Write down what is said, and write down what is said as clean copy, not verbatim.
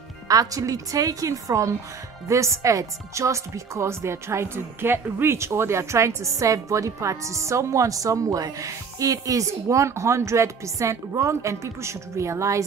Actually taken from this earth just because they're trying to get rich or they're trying to serve body parts to someone somewhere. It is 100% wrong, and people should realize.